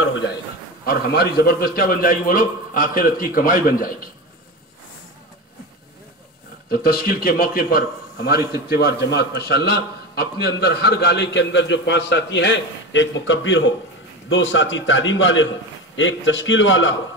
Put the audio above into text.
हो जाएगा और हमारी जबरदस्त क्या बन जाएगी बोलो, आखिरत की कमाई बन जाएगी। तो तश्कील के मौके पर हमारी खित्तेवार जमात माशाअल्लाह अपने अंदर हर गाले के अंदर जो 5 साथी हैं, एक मुकब्बिर हो, 2 साथी तालीम वाले हो, एक तश्कील वाला हो।